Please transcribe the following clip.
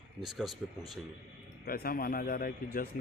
निष्कर्ष पे पहुंचेंगे। कैसा माना जा रहा है कि जश्न।